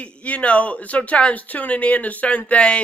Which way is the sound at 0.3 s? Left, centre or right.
Left.